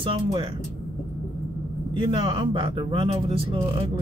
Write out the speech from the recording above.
Somewhere. You know, I'm about to run over this little ugly.